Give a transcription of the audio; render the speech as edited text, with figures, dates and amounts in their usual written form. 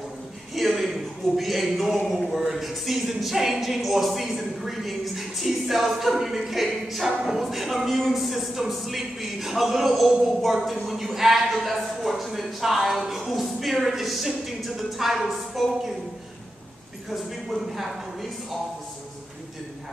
Healing will be a normal word. Season changing or season greetings. T cells communicating chuckles. Immune system sleepy, a little overworked, and when you add the less fortunate child whose spirit is shifting to the title spoken, because we wouldn't have police officers if we didn't have.